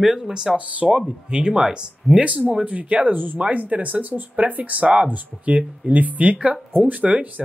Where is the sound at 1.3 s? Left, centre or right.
Right.